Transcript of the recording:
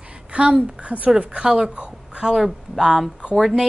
Come sort of color coordinated.